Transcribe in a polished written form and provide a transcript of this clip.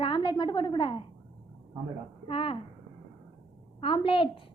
Omelette மட்டும் போட்டு கூட. ஆம்லேட்டா? ஆ, ஆம்லேட்.